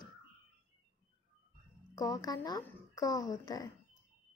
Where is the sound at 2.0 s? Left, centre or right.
Centre.